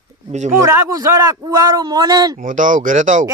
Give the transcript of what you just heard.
बीजू पूरा को सोरा कुआरो मोने। मु तो आऊँ, घरे तो आऊँ।